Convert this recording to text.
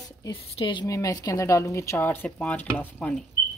इस स्टेज में मैं इसके अंदर डालूँगी 4 से 5 गिलास पानी।